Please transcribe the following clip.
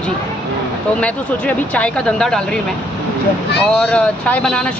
जी। तो मैं तो सोच रही हूँ अभी चाय का धंधा डाल रही हूँ मैं और चाय बनाना।